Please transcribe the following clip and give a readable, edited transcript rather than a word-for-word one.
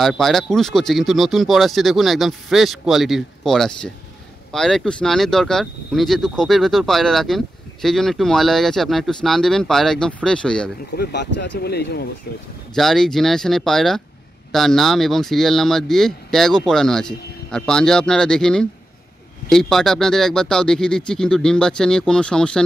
আর পায়রা কুরুশ করছে, কিন্তু নতুন পর আসছে, দেখুন একদম ফ্রেশ কোয়ালিটির পর আসছে। পায়রা একটু স্নানের দরকার, উনি যেহেতু খোপের ভেতর পায়রা রাখেন সেই জন্য একটু ময়লা হয়ে গেছে, আপনারা একটু স্নান দেবেন, পায়রা একদম ফ্রেশ হয়ে যাবে। খোপে বাচ্চা আছে বলে এইসব অবস্থা হয়েছে। যার এই জেনারেশনের পায়রা তার নাম এবং সিরিয়াল নাম্বার দিয়ে ট্যাগও পড়ানো আছে। আর পাঞ্জা আপনারা দেখে নিন। এই পাটা আপনাদের একবার তাও দেখিয়ে দিচ্ছি, কিন্তু ডিম বাচ্চা নিয়ে কোনো সমস্যা।